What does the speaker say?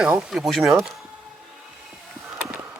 이거 보시면.